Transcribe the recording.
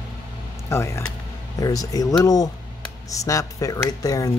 Oh yeah, there's a little snap fit right there in